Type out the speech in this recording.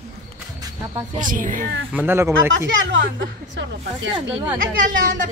A pasearlo. Mándalo como de aquí. A pasearlo anda. Solo pasear. Es que le anda.